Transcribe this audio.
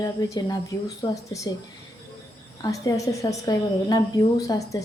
যে না ভিউজ তো আসতেছে, আস্তে আস্তে সাবস্ক্রাইবার হবে না, ভিউজ আসতেছে।